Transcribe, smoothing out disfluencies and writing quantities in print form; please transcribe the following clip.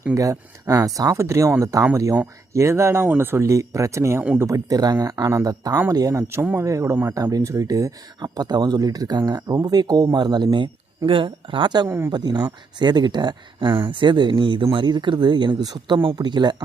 இங்கே சாவித்திரியும் அந்த தாமரையும் எதானா ஒன்று சொல்லி பிரச்சனையை உண்டு படுத்திடுறாங்க. ஆனால் அந்த தாமரையை நான் சும்மாவே விட மாட்டேன் அப்படின்னு சொல்லிட்டு அப்பத்தாவும் சொல்லிட்டு இருக்காங்க. ரொம்பவே கோபமாக இருந்தாலுமே இங்கே ராஜாங்கம் பார்த்தீங்கன்னா சேதுக்கிட்ட, சேது நீ இது மாதிரி இருக்கிறது எனக்கு சுத்தமாக பிடிக்கல.